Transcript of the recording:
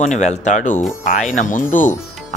వెళ్తాడు. ఆయన ముందు.